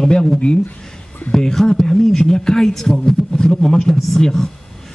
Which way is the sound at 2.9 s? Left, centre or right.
Left.